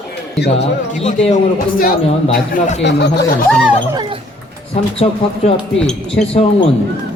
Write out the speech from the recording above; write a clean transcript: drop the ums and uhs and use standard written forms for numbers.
2대 0으로 끝나면 마지막 게임은 하지 않습니다. 삼척 학조합비 최성훈.